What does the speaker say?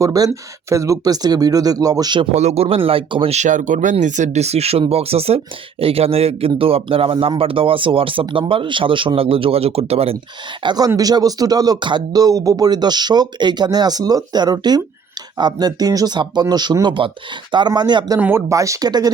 করবেন। Facebook page থেকে video দেখলে অবশ্যই ফলো করবেন, like, comment, share করবেন। নিচের ডিসক্রিপশন বক্স আছে, এইখানে কিন্তু আপনার আমার নাম্বার দেওয়া আছে, WhatsApp number, suggestion লাগলে যোগাযোগ করতে পারেন। এখন বিষয়বস্তুটা হলো খাদ্য উপপরিদর্শক, এইখানে আসলো 13টি আপনার 356 শূন্যপদ, তার মানে আপনার মোট 22 ক্যাটাগরি।